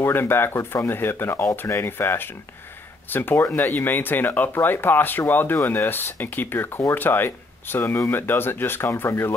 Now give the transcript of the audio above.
Forward and backward from the hip in an alternating fashion. It's important that you maintain an upright posture while doing this and keep your core tight so the movement doesn't just come from your